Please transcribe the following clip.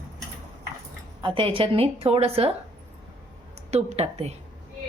आता याच्यात मी थोडंसं तूप टाकते.